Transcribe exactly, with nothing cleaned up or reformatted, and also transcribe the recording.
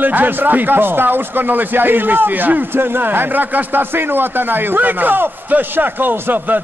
Hän Religious people. Rakastaa uskonnollisia He loves ihmisiä. You tonight. Hän rakastaa sinua tänä iltana. Break Off the shackles of the